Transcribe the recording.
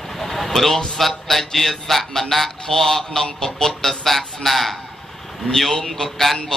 ព្រោះសិតតែជាសមណធម៌ក្នុងពុទ្ធសាសនា ញោមក៏កាន់។